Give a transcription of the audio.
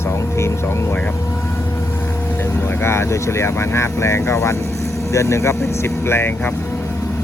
2 ทีม 2 หน่วยครับ หนึ่งหน่วยก็โดยเฉลี่ยประมาณ5แปลงก็วันเดือนหนึ่งก็เป็น10แปลงครับ